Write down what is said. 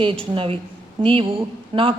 చేయుచున్నవి. నీవు నాకు.